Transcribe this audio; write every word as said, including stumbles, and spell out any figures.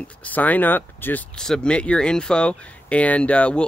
Sign up, just submit your info, and uh, we'll